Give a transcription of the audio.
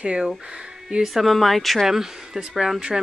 To use some of my trim, this brown trim.